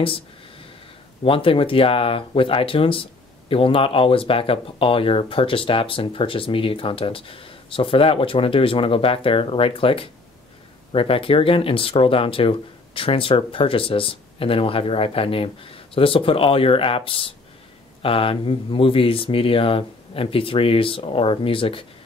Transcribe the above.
One thing with iTunes, it will not always back up all your purchased apps and purchased media content. So for that, what you want to do is you want to go back there, right click, right back here again, and scroll down to Transfer Purchases, and then it will have your iPad name. So this will put all your apps, movies, media, MP3s, or music.